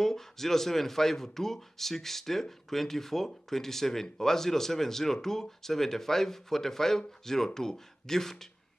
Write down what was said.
0752 60 24 27 oba 0702 75 45 02. Gift.